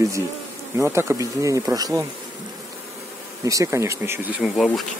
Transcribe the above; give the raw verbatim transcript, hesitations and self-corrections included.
Людей. Ну а так объединение прошло. Не все, конечно, еще. Здесь вон в ловушке.